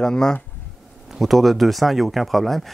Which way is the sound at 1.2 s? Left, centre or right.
Centre.